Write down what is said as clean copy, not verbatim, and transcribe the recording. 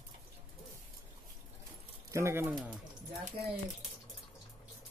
केने केने। जाके।